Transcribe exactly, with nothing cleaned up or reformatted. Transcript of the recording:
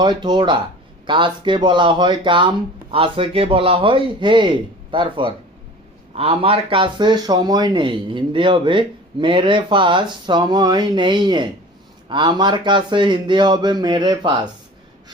হয় থোড়া। কাজকে বলা হয় কাম, আছেকে বলা হয় হে। তারপর আমার কাছে সময় নেই, হিন্দি হবে মেরে পাস সময় নেই হে। আমার কাছে হিন্দি হবে মেরে পাস।